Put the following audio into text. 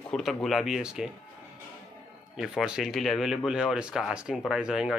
खुर तक गुलाबी है इसके। ये फॉर सेल के लिए अवेलेबल है और इसका आस्किंग प्राइस रहेगा।